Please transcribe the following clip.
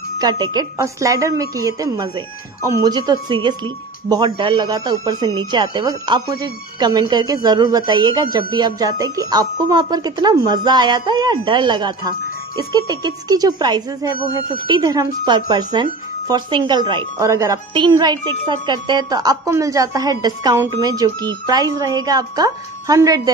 का टिकट और स्लाइडर में किए थे मजे। और मुझे तो सीरियसली बहुत डर लगा था ऊपर से नीचे आते वक्त। आप मुझे कमेंट करके जरूर बताइएगा जब भी आप जाते हैं कि आपको वहां पर कितना मजा आया था या डर लगा था। इसके टिकट्स की जो प्राइसेस है वो है 50 dirhams per person for single ride, और अगर आप 3 राइड्स एक साथ करते हैं तो आपको मिल जाता है डिस्काउंट में, जो कि प्राइस रहेगा आपका 100।